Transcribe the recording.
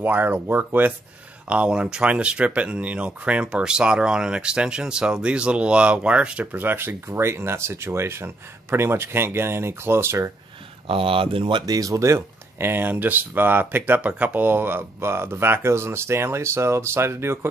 Wire to work with when I'm trying to strip it and, you know, crimp or solder on an extension. So these little wire strippers are actually great in that situation. Pretty much can't get any closer than what these will do. And just picked up a couple of the Vacos and the Stanleys, so decided to do a quick